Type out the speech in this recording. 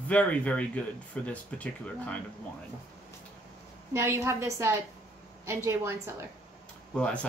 Very, very good for this particular kind of wine. Now you have this at NJ Wine Cellar. Well, as